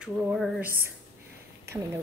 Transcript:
Drawers. Coming over.